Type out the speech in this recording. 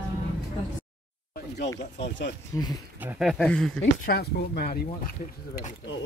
In gold, that photo. He's transport mad, he wants pictures of everything.